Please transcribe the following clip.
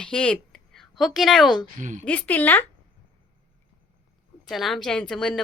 आहेत, हो की नाही हो? दिसतील ना? चला, आमच्या यांचं म्हणणं.